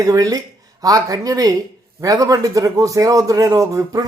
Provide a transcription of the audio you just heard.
వెళ్ళి ఆ కన్యని వేద పండితులకు శీలవంతుడైన ఒక విప్రుని.